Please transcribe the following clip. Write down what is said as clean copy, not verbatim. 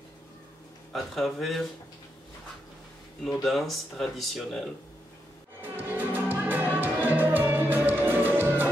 À travers nos danses traditionnelles.